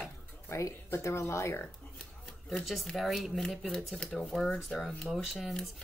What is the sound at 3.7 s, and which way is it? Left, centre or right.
Speech, centre.